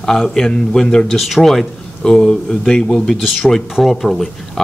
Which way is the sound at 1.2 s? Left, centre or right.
Centre.